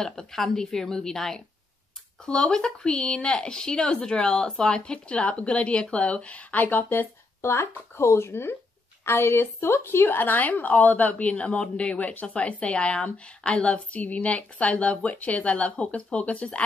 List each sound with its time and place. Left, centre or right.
0.0 s a woman's voice: centre